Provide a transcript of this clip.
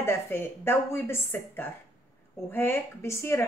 هدفي دوب السكر، وهيك بصير.